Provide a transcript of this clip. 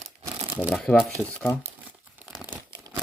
Dobra, chyba wszystko.